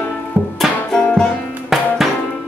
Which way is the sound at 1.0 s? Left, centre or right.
Centre.